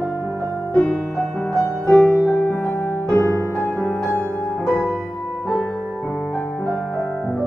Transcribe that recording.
(no speech)